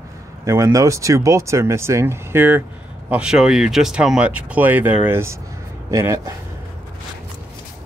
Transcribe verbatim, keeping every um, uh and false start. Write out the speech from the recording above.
And when those two bolts are missing, here I'll show you just how much play there is in it.